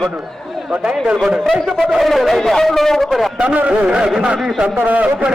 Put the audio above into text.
விபூதி சந்தனம்.